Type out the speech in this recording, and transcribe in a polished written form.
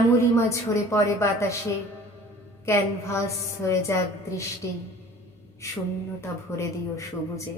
শ্যামলিমা ঝরে পড়ে বাতাসে, ক্যানভাস হয়ে যাক দৃষ্টি, শূন্যতা ভরে দিও সবুজে।